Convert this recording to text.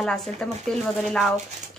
असेल तर मग तेल वगैरे लाव.